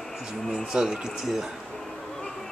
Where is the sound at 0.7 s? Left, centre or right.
Centre.